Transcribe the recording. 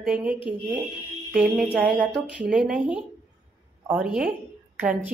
देंगे कि ये तेल में जाएगा तो खिले नहीं और ये क्रंची।